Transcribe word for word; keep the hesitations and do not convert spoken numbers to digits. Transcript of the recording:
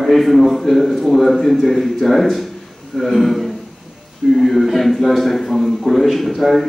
Even nog uh, het onderwerp integriteit. Uh, u bent lijsttrekker van een collegepartij.